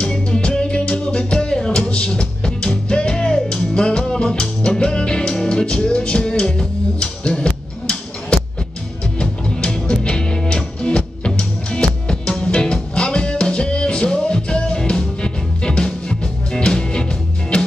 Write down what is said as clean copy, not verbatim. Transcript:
Keep on drinking, you'll be dead for sure. Hey, mama, I'm burning the churches down. I'm in the James Hotel.